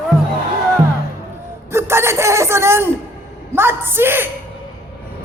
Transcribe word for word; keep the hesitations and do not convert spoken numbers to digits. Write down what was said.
북한에 대해서는 마치.